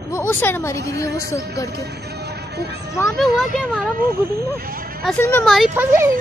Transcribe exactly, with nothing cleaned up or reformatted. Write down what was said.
वो उस साइड हमारी गिरी है, वो गाड़ी के वहाँ पे हुआ क्या, हमारा वो गुड्डी ना असल में हमारी फंस गई।